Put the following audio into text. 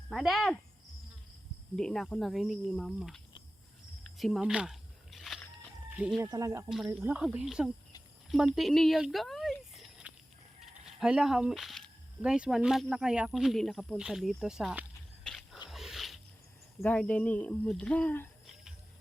Mother! Hindi na ako narinig ni Mama. Si Mama. Hindi niya talaga ako marinig. Wala ka guys, ang banti niya, guys. Hala, guys, 1 month na kaya ako hindi nakapunta dito sa garden ni Mudra.